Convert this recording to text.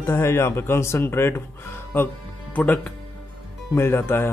है, यहाँ पे कंसंट्रेट प्रोडक्ट मिल जाता है।